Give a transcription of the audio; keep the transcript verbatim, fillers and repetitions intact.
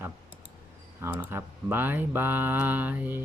ครับ เอาละครับ bye bye.